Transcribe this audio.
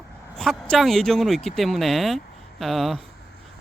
확장 예정으로 있기 때문에.